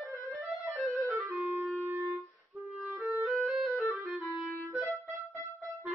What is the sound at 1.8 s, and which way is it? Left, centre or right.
Music, right.